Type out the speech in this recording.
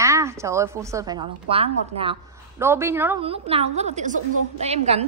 Trời ơi, phun sơn phải nói là quá ngọt ngào. Đồ pin nó lúc nào rất là tiện dụng rồi. Đây em gắn.